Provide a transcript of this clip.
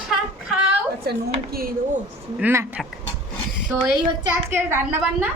খাও। আচ্ছা, নুন কি দেবো? না থাক। তো এই হচ্ছে আজকের রান্না বান্না।